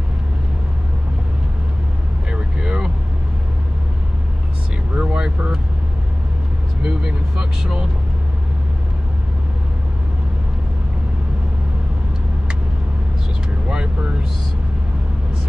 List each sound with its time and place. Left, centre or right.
2.3 s vehicle: centre
4.9 s vehicle: centre
6.8 s vehicle: centre
13.7 s vehicle: centre